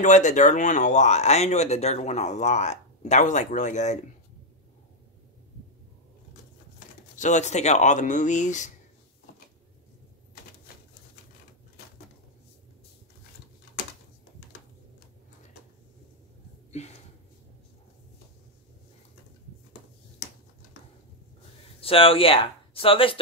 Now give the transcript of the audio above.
Enjoyed the third one a lot. I enjoyed the third one a lot. That was like really good. So let's take out all the movies. So yeah. So this